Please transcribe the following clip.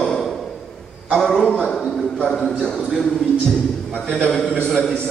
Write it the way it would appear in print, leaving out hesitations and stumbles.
Abaroma, pardon, Ibyakozwe mu 9. Matendo ya Mitume sura 9.